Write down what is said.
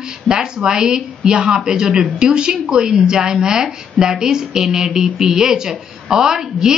That's why यहाँ पे जो रिड्यूसिंग कोएंजाइम है that is NADPH, और ये।